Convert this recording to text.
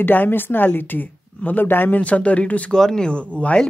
डाइमेन्सनालिटी मतलब डाइमेन्सन त रिड्युस गर्ने हो, वाइल।